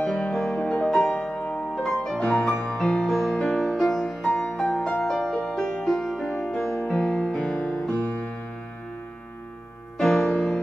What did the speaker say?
(no speech)